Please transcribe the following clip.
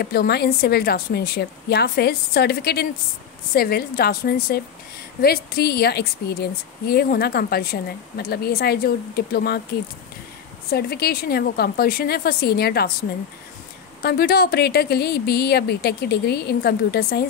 Diploma in civil draughtsmanship या फिर certificate in civil draftsmanship with 3 year experience, ये होना कंपल्शन है। मतलब ये सारे जो डिप्लोमा की सर्टिफिकेशन है वो कंपल्शन है for senior draftsman. Computer operator के लिए BE या बीटेक की degree in computer science.